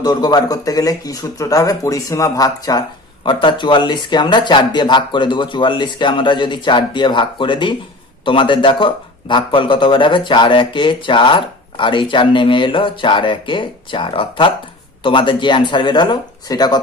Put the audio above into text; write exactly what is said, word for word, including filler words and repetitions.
দৈর্ঘ্য বার করতে গেলে কি সূত্রটা হবে? পরিসীমা ভাগ চার, অর্থাৎ চুয়াল্লিশকে আমরা চার দিয়ে ভাগ করে দেবো। চুয়াল্লিশকে আমরা যদি চার দিয়ে ভাগ করে দিই, তোমাদের দেখো ভাগফল কত বেরাবে? চার একে চার, আর এই চার নেমে এলো, চার একে চার, অর্থাৎ তোমাদের যে অ্যান্সার বেরালো সেটা কত?